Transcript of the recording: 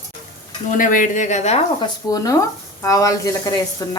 నూనె వేడిదే కదా, ఒక స్పూను ఆవాలు జీలకర్ర వేస్తున్నా.